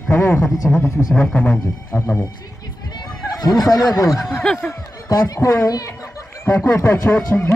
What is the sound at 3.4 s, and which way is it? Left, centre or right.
Speech, left.